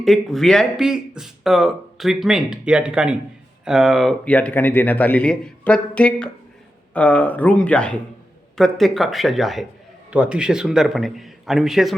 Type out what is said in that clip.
एक VIP treatment या ठिकाणी देण्यात आलेली आहे. प्रत्येक रूम जे आहे, प्रत्येक कक्ष जे आहे तो अतिशय सुंदरपणे आणि विशेष.